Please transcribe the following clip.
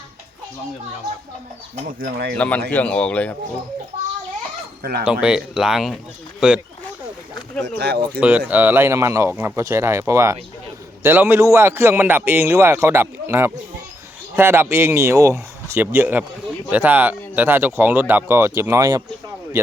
น้ำมันเครื่องอะไร น้ำมันเครื่องออกเลยครับโอ้ ต้องไปล้างเปิด เปิดท้ายออก เปิดไล่น้ำมันออกนะครับก็ใช้ได้ เพราะว่า แต่เราไม่รู้ว่าเครื่องมันดับเองหรือว่าเขาดับนะครับ ถ้าดับเองนี่โอ้เจ็บเยอะครับ แต่ถ้าเจ้าของรถดับก็เจ็บน้อยครับ